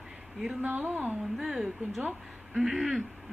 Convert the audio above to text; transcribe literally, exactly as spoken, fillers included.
இருந்தாலும் அவன் வந்து கொஞ்சம்.